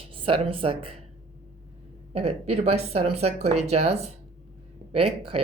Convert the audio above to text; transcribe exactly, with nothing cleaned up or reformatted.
Sarımsak. Evet, bir baş sarımsak koyacağız ve